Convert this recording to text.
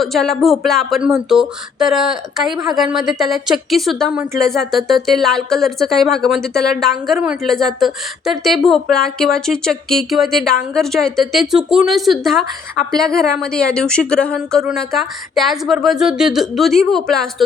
ज्याला भोपळा आपण म्हणतो, तर काही भागांमध्ये त्याला चक्कीसुद्धा म्हटलं जातं, तर ते लाल कलरचं काही भागामध्ये त्याला डांगर म्हटलं जातं. तर ते भोपळा किंवा जी चक्की किंवा ते डांगर जे आहे तर ते चुकूनसुद्धा आपल्या घरामध्ये या दिवशी ग्रहण करू नका. त्याचबरोबर जो दुधी भोपळा असतो.